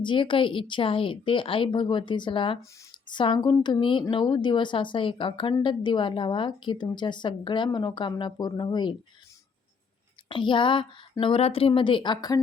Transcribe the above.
जे काही इच्छा आहे ते आई भगवतीला सांगून तुम्ही 9 दिवस असा एक अखंड दिवा लावा की तुमच्या सगळ्या मनोकामना पूर्ण होईल. ह्या नवरात्रीमध्ये अखंड.